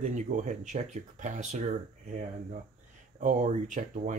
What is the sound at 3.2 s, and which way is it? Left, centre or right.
Speech, right.